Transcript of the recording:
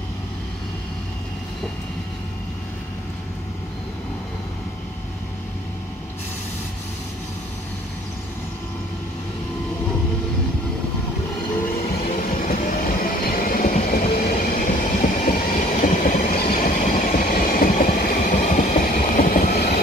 (no speech)